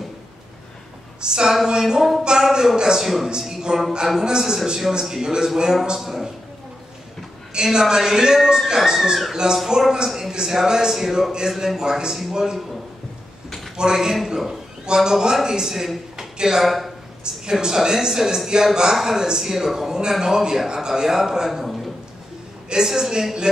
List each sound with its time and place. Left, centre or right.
1.2 s speech: centre
3.3 s a man's voice: centre
7.5 s a woman's voice: centre
13.7 s speech: centre
16.6 s speech: centre
17.2 s speech: centre
21.6 s a sound: centre
22.7 s speech: centre